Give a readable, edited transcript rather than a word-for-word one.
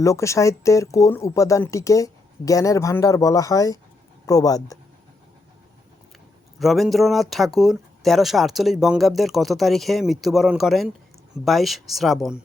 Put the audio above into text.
লোকসাহিত্যের কোন উপাদানটিকে জ্ঞানের ভাণ্ডার বলা হয়? প্রবাদ। রবীন্দ্রনাথ ঠাকুর 1348 বঙ্গাব্দের কত তারিখে মৃত্যুবরণ করেন? 22 শ্রাবণ।